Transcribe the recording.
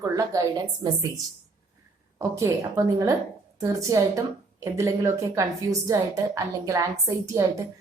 Guidance message. Okay, അപ്പൊ നിങ്ങൾ തീർച്ചയായിട്ടും എന്തിലെങ്കിലുമൊക്കെ കൺഫ്യൂസ്ഡ് ആയിട്ട് അല്ലെങ്കിൽ ആങ്സൈറ്റി ആയിട്ട്.